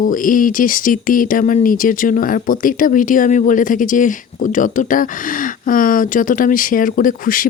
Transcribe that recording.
এই যে স্মৃতি, এটা আমার নিজের জন্য। আর প্রত্যেকটা ভিডিও আমি বলে থাকি যে যতটা আমি শেয়ার করে খুশি।